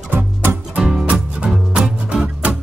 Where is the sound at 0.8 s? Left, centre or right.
Centre.